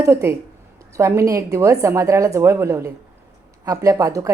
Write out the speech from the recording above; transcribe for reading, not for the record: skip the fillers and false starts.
होते. स्वामींनी एक दिवस जमादाराला जवळ बोलावले. आपल्या पादुका.